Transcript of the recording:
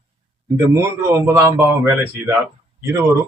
இந்த 3 9ஆம் பாவம் வேலை செய்தால் இருவரும்.